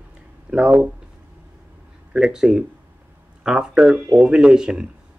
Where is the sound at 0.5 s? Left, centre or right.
Centre.